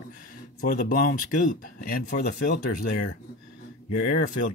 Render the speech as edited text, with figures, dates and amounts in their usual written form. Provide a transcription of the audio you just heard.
for the blown scoop and for the filters there, your air filter.